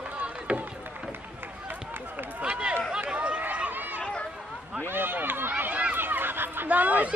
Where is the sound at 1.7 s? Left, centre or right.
Right.